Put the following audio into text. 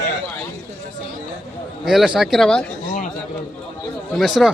ಎಲ್ಲ ಸಾಕಿರವ? ನಿಮ್ಮ ಹೆಸರು?